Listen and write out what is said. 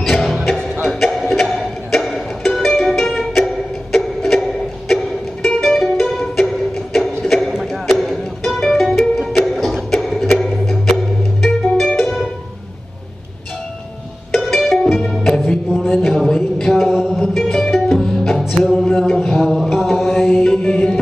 Every morning I wake up, I don't know how I.